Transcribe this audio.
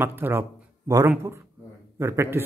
Akhtar of Baharampur. You are practicing.